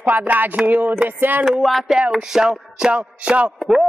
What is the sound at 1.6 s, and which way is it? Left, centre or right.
Speech, centre.